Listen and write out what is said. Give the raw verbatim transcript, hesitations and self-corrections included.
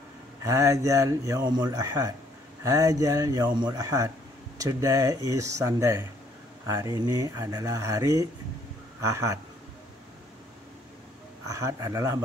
Hadzal yaumul ahad. Hadzal yaumul ahad. Today is Sunday. Hari ini adalah hari Ahad. Ahad adalah.